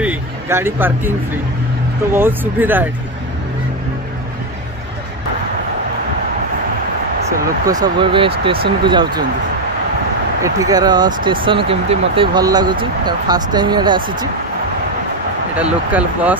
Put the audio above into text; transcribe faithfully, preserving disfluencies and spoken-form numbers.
ଗାଡ଼ି parking free, ତ ବହୁତ ସୁବିଧା ଏଠି। ସେ ଲୋକ ସବୁ ଏବେ ଷ୍ଟେସନକୁ ଯାଉଛନ୍ତି। ଏଠିକାର ଷ୍ଟେସନ କେମିତି ମୋତେ ବି ଭଲ ଲାଗୁଛି, କାରଣ ଫାର୍ଷ୍ଟ ଟାଇମ୍ ଇଆଡ଼େ ଆସିଛି। ଏଇଟା ଲୋକାଲ ବସ୍।